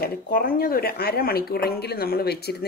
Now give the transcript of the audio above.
കുറഞ്ഞതൊരു അരമണിക്കൂറെങ്കിലും നമ്മൾ വെച്ചിരുന്ന.